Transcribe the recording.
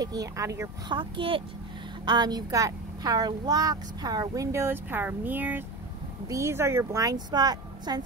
Taking it out of your pocket. You've got power locks, power windows, power mirrors. These are your blind spot sensors.